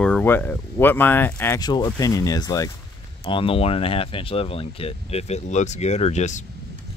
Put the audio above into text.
Or what my actual opinion is like on the 1.5 inch leveling kit. If it looks good or just